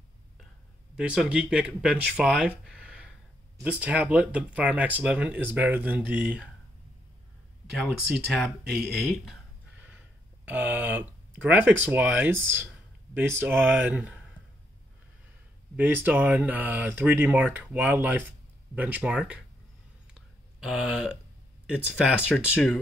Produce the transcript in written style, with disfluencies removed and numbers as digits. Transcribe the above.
Based on Geekbench 5, this tablet, the Fire Max 11, is better than the Galaxy Tab A8. Graphics wise, based on 3DMark Wildlife benchmark, it's faster too.